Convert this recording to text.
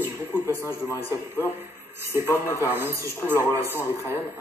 Beaucoup le personnage de Marissa Cooper, c'est pas mon cas, même si je trouve la relation avec Ryan.